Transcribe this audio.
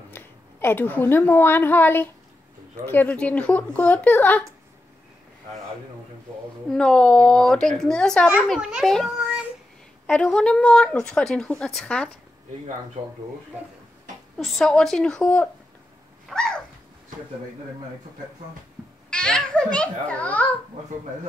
Er du hundemoren, Holly? Giver du din hund godbidder? Nå, den gnider sig op i mit ben. Er du hundemoren? Nu tror jeg, din hund er træt. Ikke engang en tom dåse. Nu sover din hund. Skal der være en af dem, man ikke får pant for? Ja, hun vil sove. Må jeg få dem alle?